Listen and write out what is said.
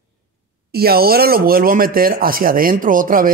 Y ahora lo vuelvo a meter hacia adentro otra vez.